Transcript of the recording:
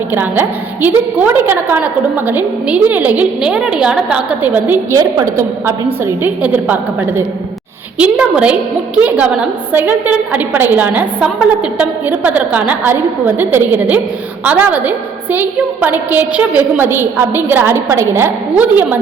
அறிவிக்கிறாங்க. இது கோடிக்கணக்கான குடும்பங்களின் நிதி நிலையில் நேரடியான தாக்கத்தை வந்து ஏற்படுத்தும் அப்படின்னு சொல்லிட்டு எதிர்பார்க்கப்படுது. இந்த முறை முக்கிய கவனம் செயல்திறன் அடிப்படையிலான சம்பள திட்டம் இருப்பதற்கான அறிவிப்பு வந்து தெரிகிறது. அதாவது செய்யும் பணிக்கேற்ற வெகுமதி அப்படிங்கிற அடிப்படையில் ஊதியம்.